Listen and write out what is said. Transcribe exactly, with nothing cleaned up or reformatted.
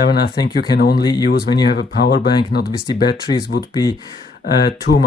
I think you can only use when you have a power bank, not with the batteries, would be uh, too much.